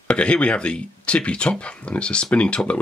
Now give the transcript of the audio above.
Okay, here we have the Tipitop, and it's a spinning top that